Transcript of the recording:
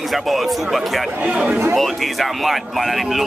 About Super Cat, but he's a madman and him.